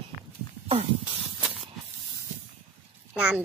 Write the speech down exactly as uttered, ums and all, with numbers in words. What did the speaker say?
Number.